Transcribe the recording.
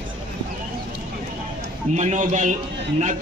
मनोबल न।